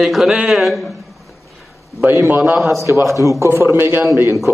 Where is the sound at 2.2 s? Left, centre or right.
Right.